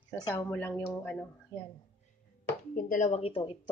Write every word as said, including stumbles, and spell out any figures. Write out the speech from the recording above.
Sasama mo lang yung ano, yan. Yung dalawang ito, ito.